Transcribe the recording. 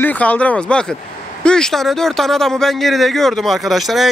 Kaldıramaz. Bakın 3 tane 4 tane adamı ben geride gördüm arkadaşlar.